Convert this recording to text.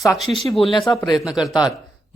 साक्षीशी बोलण्याचा प्रयत्न करतात.